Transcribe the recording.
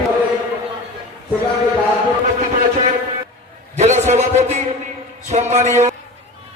সেখানে উপস্থিত হয়েছে জেলা সভাপতি সম্মানীয়।